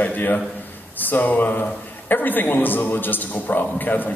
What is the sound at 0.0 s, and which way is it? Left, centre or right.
A man's voice, left.